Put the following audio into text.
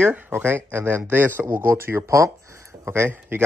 Here, okay, and then this will go to your pump, okay? You got